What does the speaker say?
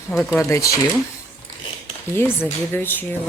Викладачів і завідуючої.